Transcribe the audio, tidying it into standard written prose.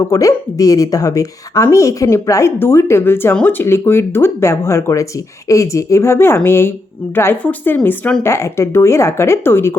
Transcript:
করে দিয়ে দিতে হবে। আমি এখানে প্রায় 2 টেবিল চামচ লিকুইড দুধ ব্যবহার করেছি। এই যে এভাবে আমি এই ড্রাই ফ্রুটসের মিশ্রণটা একটা ডোয়ের আকারে তৈরি।